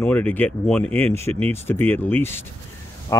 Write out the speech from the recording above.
In order to get 1 inch, it needs to be at least